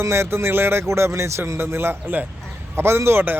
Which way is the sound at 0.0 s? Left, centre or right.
Right.